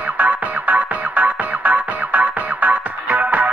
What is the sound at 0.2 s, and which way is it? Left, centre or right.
Music, right.